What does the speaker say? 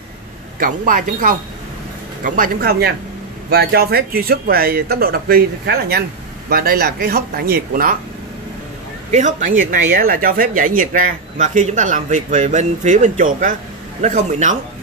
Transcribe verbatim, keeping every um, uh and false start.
Cổng ba chấm không, cổng ba chấm không nha. Và cho phép truy xuất về tốc độ đọc ghi khá là nhanh. Và đây là cái hốc tản nhiệt của nó. Cái hốc tản nhiệt này á, là cho phép giải nhiệt ra mà khi chúng ta làm việc về bên phía bên chuột á, nó không bị nóng.